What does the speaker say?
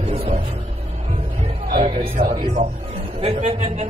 I can see other people.